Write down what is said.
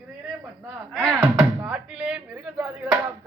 மன்னா, காட்டிலே மிருக ஜாதிகள் எல்லாம்.